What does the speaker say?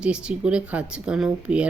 Tasty করে খাচ্ছে, কারণ ও পেয়ারা।